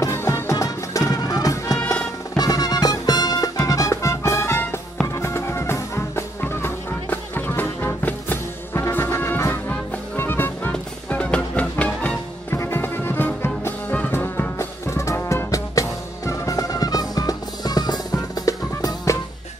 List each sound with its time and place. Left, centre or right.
0.0 s music: left
10.7 s music: centre
12.4 s music: left